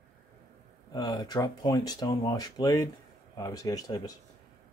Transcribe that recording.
Drop point stonewash blade. Obviously edge type is